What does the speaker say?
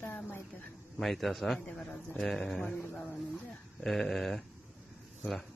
माइत। माइत छ। माइत घर, हजुर। ए, ए। मम्मी र बाबा हुनुहुन्छ। ए, ए, ल।